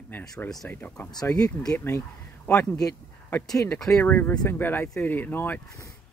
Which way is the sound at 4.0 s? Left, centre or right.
Left.